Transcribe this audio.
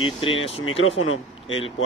Y tiene su micrófono, el cual